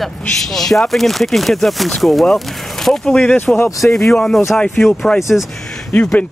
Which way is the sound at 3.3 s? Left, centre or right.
Left.